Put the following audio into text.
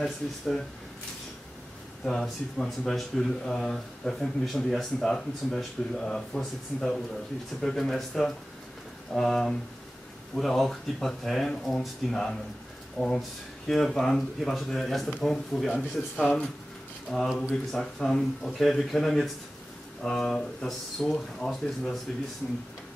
Liste. Da sieht man zum Beispiel, da finden wir schon die ersten Daten, zum Beispiel Vorsitzender oder Vizebürgermeister oder auch die Parteien und die Namen. Und hier war schon der erste Punkt, wo wir angesetzt haben, wo wir gesagt haben, okay, wir können jetzt das so auslesen, dass wir wissen,